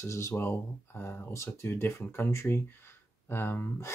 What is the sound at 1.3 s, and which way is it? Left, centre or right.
Speech, left.